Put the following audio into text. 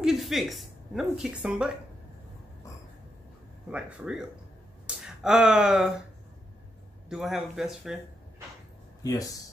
Get fixed. And I'm gonna kick some butt. Like, for real. Do I have a best friend? Yes.